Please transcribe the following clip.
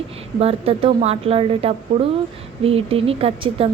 భర్తతో మాట్లాడేటప్పుడు వీటిని ఖచ్చితంగా.